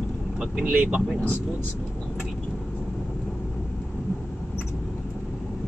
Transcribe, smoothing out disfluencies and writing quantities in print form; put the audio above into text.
Pag pinlayback mo yun, smooth, smooth ng video.